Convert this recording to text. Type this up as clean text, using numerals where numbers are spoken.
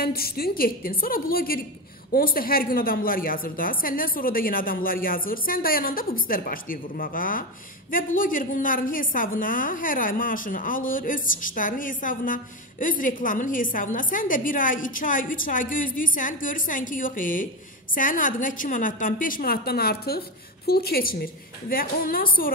Düşdün, getdin. Sonra bloger onsuz da hər gün adamlar yazır da. Səndən sonra da yenə adamlar yazır. Sən dayananda bu pislər başlayır vurmağa. Və bloger bunların hesabına hər ay maaşını alır, öz çıxışlarının hesabına, öz reklamının hesabına. Sən də bir ay, 2 ay, 3 ay gözləyirsən, görürsən ki, yox, sənin adına 2 manatdan, 5 manatdan artıq pul keçmir. Və ondan sonra